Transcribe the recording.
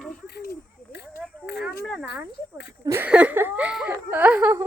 আমরা না আন্টি।